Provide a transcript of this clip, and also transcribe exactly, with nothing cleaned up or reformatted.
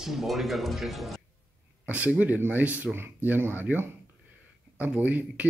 Simbolica concettuale. A seguire il maestro Januario, a voi che.